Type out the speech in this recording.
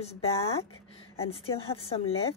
Back and still have some left.